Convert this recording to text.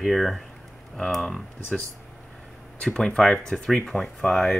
Here, this is 2.5 to 3.5.